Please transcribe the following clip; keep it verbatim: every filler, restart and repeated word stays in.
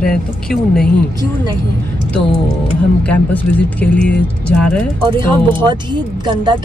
रहे हैं तो क्यों नहीं, क्यों नहीं। तो हम कैंपस विजिट के लिए जा रहे हैं। और यहाँ तो बहुत ही गंदा।